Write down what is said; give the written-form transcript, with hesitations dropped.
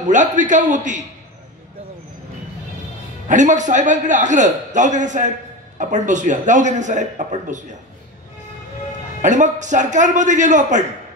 मुळात विकाऊ होती. आणि मग साहेबांकडे आग्रह, जाऊ दे ना साहेब आपण बसूया, जाऊ दे ना साहेब आपण बसूया. आणि मग सरकारमध्ये गेलो आपण.